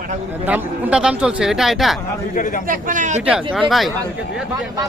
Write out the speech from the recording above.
দাম কোনটা দাম চলছে? এটা এটা দুইটা জান ভাই।